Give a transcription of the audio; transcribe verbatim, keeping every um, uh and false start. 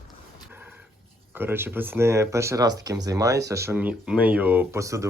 Коротше, пацани, перший раз таким займаюся, що мі- мию посуду.